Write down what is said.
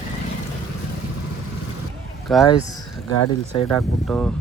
Guys, ಗಾಡೀಲಿ side ಹಾಕ್ಬಿಟ್ಟು.